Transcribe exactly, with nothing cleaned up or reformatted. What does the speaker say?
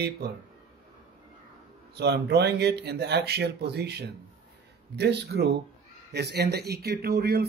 Paper. So I'm drawing it in the axial position. This group is in the equatorial.